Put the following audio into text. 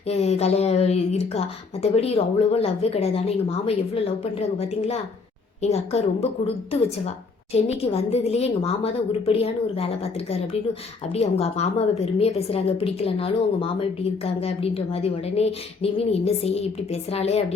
கல்யாணம் இருக்கா, மற்றபடி அவ்வளோவா லவ்வே கிடையாது. ஆனால் எங்கள் மாமா எவ்வளோ லவ் பண்ணுறாங்க பார்த்தீங்களா, எங்கள் அக்கா ரொம்ப கொடுத்து வச்சவா, சென்னைக்கு வந்ததுலேயே எங்கள் மாமா தான் உருப்படியான ஒரு வேலை பார்த்துருக்காரு அப்படின்னு அப்படியே அவங்க மாமாவை பெருமையாக பேசுகிறாங்க. பிடிக்கலனாலும் அவங்க மாமா இப்படி இருக்காங்க அப்படின்ற மாதிரி. உடனே நிவின் என்ன செய்ய இப்படி பேசுகிறாளே.